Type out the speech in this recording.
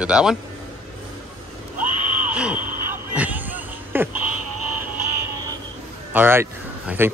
That one? All right, I think